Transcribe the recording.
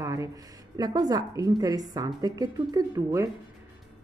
La cosa interessante è che tutte e due